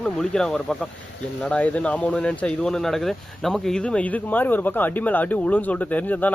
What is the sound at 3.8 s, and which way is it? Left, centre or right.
Speech, left.